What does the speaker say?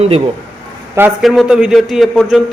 দিব। তো আজকের মতো ভিডিওটি এ পর্যন্ত।